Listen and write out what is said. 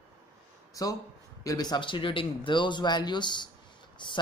So you'll be substituting those values.